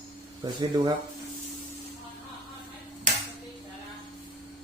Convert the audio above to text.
เปิดสวิตช์ดูครับ